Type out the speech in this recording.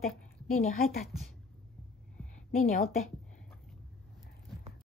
リニハイタッチ。リニお手。